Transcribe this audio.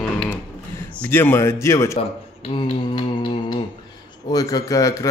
Где моя девочка? Ой, какая красивая.